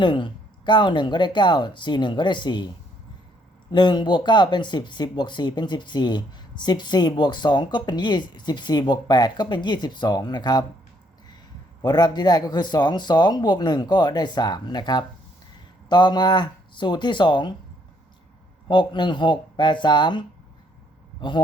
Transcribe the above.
1 9 1 ก็ได้ 9 4 1 ก็ได้ 4 1บวก9เป็น 10 10บวก4เป็น 14 14บวก2ก็เป็น20 14บวก8ก็เป็น 22 นะครับ ผลลัพธ์ที่ได้ก็คือ 2 2บวก1ก็ได้ 3 นะครับ ต่อมาสูตรที่ 2 6 1 6 8 3 6